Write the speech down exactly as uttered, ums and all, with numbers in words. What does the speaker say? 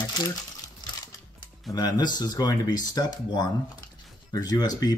And then this is going to be step one. There's U S B.